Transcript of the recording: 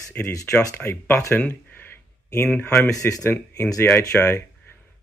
It is just a button in Home Assistant in ZHA.